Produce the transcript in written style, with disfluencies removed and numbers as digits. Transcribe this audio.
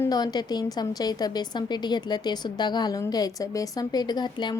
2 ते 3 चमचे इथं बेसन पीठ घेतलं, ते सुद्धा घालून घ्यायचं. बेसन पीठ घातल्यामुळे.